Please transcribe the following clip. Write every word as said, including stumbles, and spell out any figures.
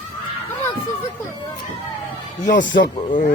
Ama haksızlık oluyor. Sıcak sıcak.